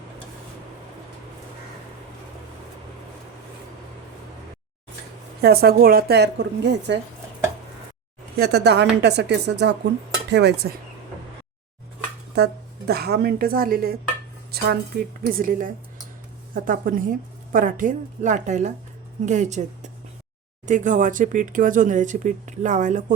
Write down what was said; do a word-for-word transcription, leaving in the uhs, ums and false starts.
हे असा गोळा तयार करून घ्यायचा आहे. हे आता दहा मिनटासाठी असं झाकून ठेवायचं आहे. आता दहा मिनटं झालेले आहेत, छान पीठ भिजलेलं आहे. आता आपण हे पराठे लाटायला घ्यायचे आहेत. ते गव्हाचे पीठ किंवा जोंधळ्याचे पीठ लावायला.